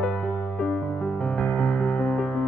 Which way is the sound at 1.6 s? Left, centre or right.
Left.